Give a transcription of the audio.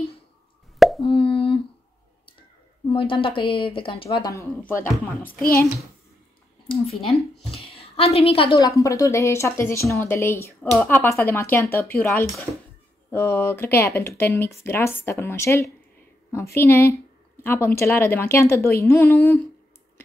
Mă uitam dacă e vegan ceva, dar nu văd acum, nu scrie. În fine. Am primit cadou la cumpărături de 79 de lei apa asta demachiantă Pure Alg. Cred că e aia pentru ten mix gras, dacă nu mă înșel. În fine, apă micelară demachiantă 2 în 1.